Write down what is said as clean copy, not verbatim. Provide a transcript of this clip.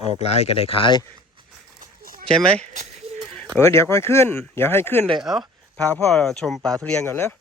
ออกลายก็ได้ขาย ใช่ไหม เออเดี๋ยวค่อยขึ้น เดี๋ยวให้ขึ้นเลย เอ้าพาพ่อชมป่าทุเรียนก่อนแล้ว